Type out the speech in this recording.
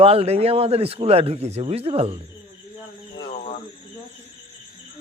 জল ডেঙে আমাদের স্কুলে ঢুকেছে, বুঝতে পারলে?